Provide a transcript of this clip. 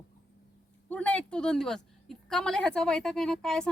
पूर्ण 1 ते 2 दिवस. इतका मला ह्याचा वैताग आहे ना, काय.